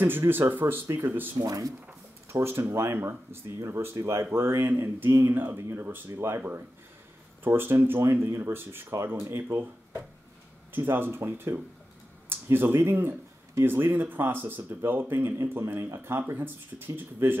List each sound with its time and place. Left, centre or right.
0.3 s speech: right
1.4 s speech: right
2.2 s speech: right
7.4 s speech: right
10.7 s speech: right